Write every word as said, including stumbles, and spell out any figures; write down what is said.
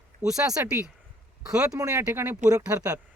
ऊसासाठी खत म्हणून या ठिकाणी पूरक ठरतात.